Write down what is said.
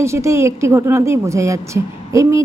সেটাই একটি ঘটনাতেই বোঝা যাচ্ছে। এই মেয়ে।